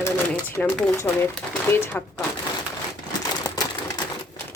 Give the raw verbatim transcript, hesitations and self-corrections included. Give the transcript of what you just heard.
এনেছিলাম পৌঁছংয়ের veg hakka.